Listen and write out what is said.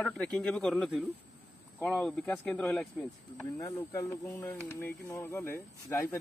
Trekking କେବେ କରିନଥିଲୁ, କ'ଣ ବିକାଶ କେମିତି ରହିଲା ଏକ୍ସପିରିଏନ୍ସ? ବିନା ଲୋକାଲ ଲୋକଙ୍କୁ ନେଇକି ନ ଗଲେ ଯାଇପାରିବ।